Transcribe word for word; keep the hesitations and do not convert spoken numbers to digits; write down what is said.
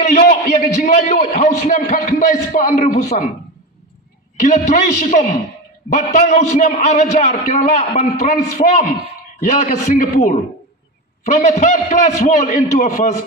Yo ya ke jinglai lut house nem khat khandai spa andru busan. Kila troi shitom batang house nem arajar kila la ban transform ya ke Singapore from a third class world into a first.